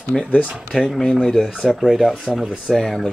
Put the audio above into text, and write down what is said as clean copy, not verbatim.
This tank mainly to separate out some of the sand.